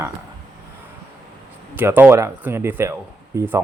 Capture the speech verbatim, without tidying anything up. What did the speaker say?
เกียร์ออโต้นะเครื่องยนต์ดีเซลปี